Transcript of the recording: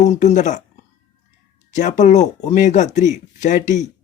ఉంటుందట. చేపల్లో omega 3 fatty.